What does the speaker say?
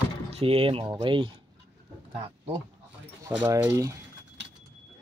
cm, okay. Sakto. Sabay.